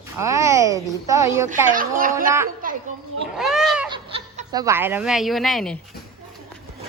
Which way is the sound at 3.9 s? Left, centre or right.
Centre.